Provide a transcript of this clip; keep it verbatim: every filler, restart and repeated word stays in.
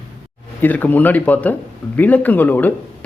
இதற்கு முன்னாடி பார்த்த விளக்கங்களோடு.